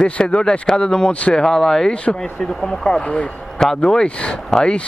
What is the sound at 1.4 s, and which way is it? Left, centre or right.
Speech, centre.